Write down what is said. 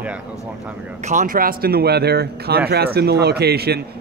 Yeah, it was a long time ago. Contrast in the weather, contrast in the location.